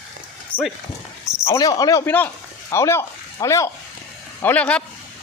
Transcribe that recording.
เฮ้ย เอาเร็วเอาเร็วพี่น้อง เอาเร็วเอาเร็ว เอาเร็วครับ